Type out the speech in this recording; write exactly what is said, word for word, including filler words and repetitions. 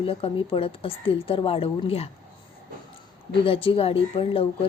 कमी पडत असतील तर वाढवून घ्या. दुधाची गाडी पण लवकर.